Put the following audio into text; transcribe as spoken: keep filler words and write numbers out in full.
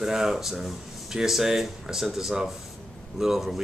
It out. So P S A, I sent this off a little over a week.